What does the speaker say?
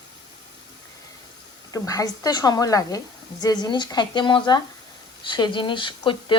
একটু ভাজতে সময় লাগে, যে জিনিস খাইতে মজা সে জিনিস করতে।